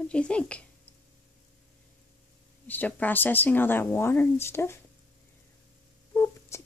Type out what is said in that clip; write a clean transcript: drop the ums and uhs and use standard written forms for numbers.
What do you think? You still processing all that water and stuff? Boop.